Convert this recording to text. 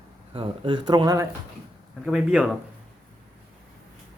เออตรงแล้วแหละ มันก็ไม่เบี้ยวหรอก